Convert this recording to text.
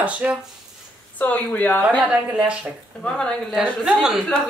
Ja. So, Julia. Räum mal dein Gelasch weg. Räum mal dein Gelasch. Deine Plörren.